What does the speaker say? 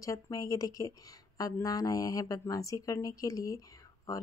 छत में ये देखिए अदनान आया है बदमाशी करने के लिए। और।